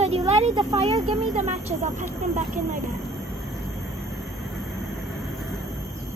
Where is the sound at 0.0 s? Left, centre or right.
Centre.